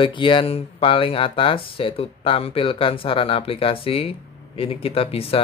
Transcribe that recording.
Bagian paling atas yaitu tampilkan saran aplikasi. Ini kita bisa